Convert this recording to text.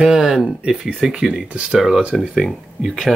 If you think you need to sterilize anything, you can.